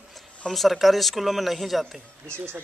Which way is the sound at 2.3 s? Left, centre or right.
Right.